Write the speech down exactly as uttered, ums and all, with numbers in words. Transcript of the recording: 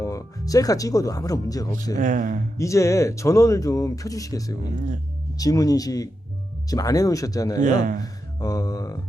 셀카 찍어도 아무런 문제가 없어요. 예. 이제 전원을 좀 켜주시겠어요? 예. 지문인식 지금 안 해놓으셨잖아요. 예. 어,